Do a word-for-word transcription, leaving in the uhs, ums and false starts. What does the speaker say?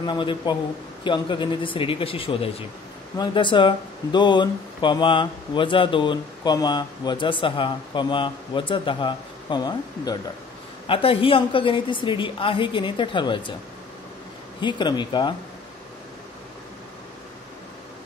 मध्ये पाहू की अंकगणिती श्रेणी कशी शोधायची. मग जसं दोन कॉमा वजा दोन कॉमा वजा सहा कॉमा वजा दहा comma dot dot. आता ही अंकगणिती श्रेणी आहे की नाही ते ठरवायचं. ही क्रमिका.